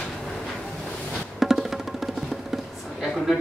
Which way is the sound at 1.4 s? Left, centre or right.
Centre.